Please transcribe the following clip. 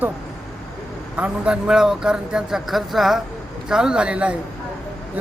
अनुदान मिळावं, कारण त्यांचा खर्च हा चालू झालेला आहे.